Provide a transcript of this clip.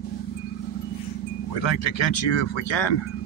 We'd like to catch you if we can.